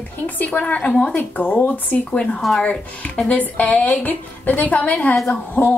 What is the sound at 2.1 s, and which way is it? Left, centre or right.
A woman's voice, left.